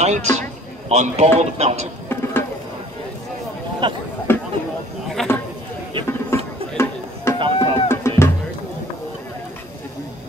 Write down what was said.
Night on Bald Mountain.